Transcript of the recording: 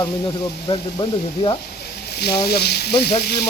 મહિના से ફેક્ટરી બંધ જ હતી. આ બંધ ફેક્ટરીમાં.